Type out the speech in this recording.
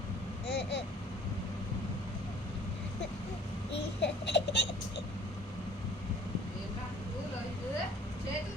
చేతులు.